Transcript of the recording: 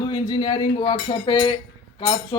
Engineering ওয়ার্কশপে কাজ।